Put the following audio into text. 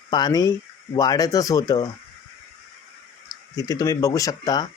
पाणी वाढतच होतं. तिथे तुम्ही बघू शकता.